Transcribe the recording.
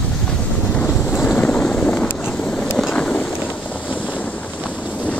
(no speech)